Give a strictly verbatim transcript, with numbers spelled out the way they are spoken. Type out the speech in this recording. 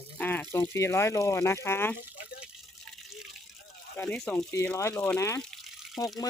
อ่า ส่งฟรีร้อยโลนะคะ ตอนนี้ส่งฟรีร้อยโลนะหกห